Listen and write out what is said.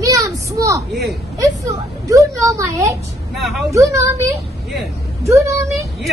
Me, I'm small. Yeah. If you do you know my age? Now how do you know me? Yeah. Do you know me?